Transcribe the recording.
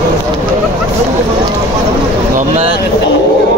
Muhammad.